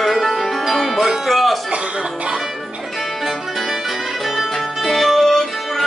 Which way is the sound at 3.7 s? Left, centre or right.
Centre.